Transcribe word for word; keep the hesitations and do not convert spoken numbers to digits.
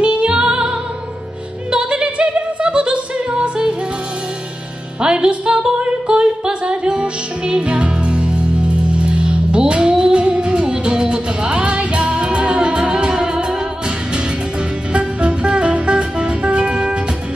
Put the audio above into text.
Меня, но для тебя забуду слезы я. Пойду с тобой, коль позовешь меня. Буду твоя.